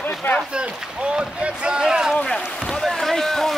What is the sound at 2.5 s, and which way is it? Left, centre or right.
Speech, left.